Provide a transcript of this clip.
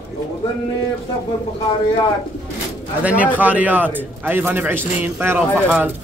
وظني بصف البخاريات. هذني بخاريات أيضا ب 20، طيره وفحل.